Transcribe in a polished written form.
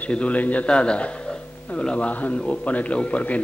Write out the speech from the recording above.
સીધું લઈને જતા હતા. પેલા વાહન ઓપન એટલે ઉપર કંઈ.